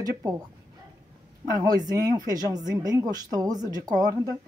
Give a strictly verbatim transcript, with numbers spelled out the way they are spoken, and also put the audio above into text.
De porco. Arrozinho, um feijãozinho bem gostoso de corda.